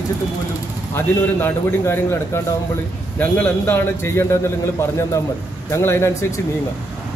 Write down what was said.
പോലും അതിനൊരു നടപടിയും കാര്യങ്ങളും എടുക്കാണ്ടാവുമ്പോൾ ഞങ്ങൾ എന്താണ് ചെയ്യേണ്ടതെന്ന് നിങ്ങൾ പറഞ്ഞു തന്നാൽ മതി. ഞങ്ങൾ അതിനനുസരിച്ച് നീങ്ങാം.